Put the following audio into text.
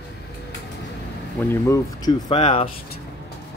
When you move too fast,